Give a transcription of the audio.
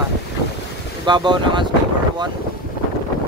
Ibabaw ng Cover 1.